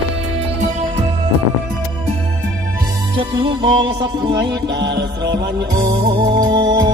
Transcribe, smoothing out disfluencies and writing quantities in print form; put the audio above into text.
ចិត្តបងសពថ្ងៃដែលស្រឡាញ់អូ។